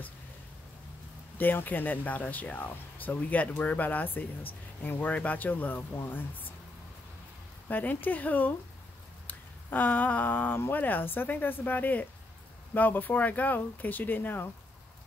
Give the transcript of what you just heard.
They don't care nothing about us, y'all. So we got to worry about ourselves and worry about your loved ones. But anywho, what else? I think that's about it. Well, before I go, in case you didn't know,